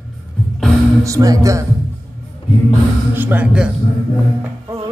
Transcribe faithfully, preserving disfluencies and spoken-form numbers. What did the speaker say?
Smack that. Smack that.